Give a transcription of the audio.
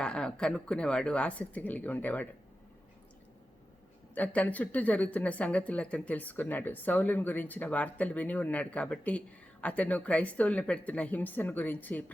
కనుక్కునేవాడు, ఆసక్తి కలిగి ఉండేవాడు. తన చుట్టూ జరుగుతున్న సంగతులు అతను తెలుసుకున్నాడు. సౌలుని గురించిన వార్తలు విని ఉన్నాడు కాబట్టి అతను క్రైస్తవులను పెడుతున్న హింసను గురించి,